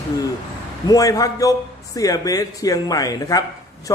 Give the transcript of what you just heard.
คือมวยพักยกเสี่ยเบสเชียงใหม่นะครับ